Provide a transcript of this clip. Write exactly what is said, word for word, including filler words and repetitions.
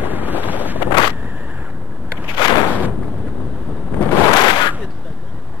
Нет, да?